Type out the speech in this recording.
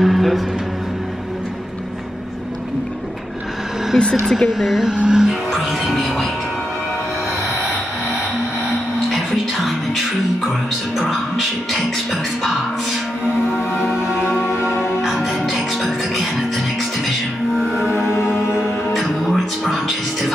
Does he? We sit together. Breathing me awake. Every time a tree grows a branch, it takes both parts. And then takes both again at the next division. The more its branches divide,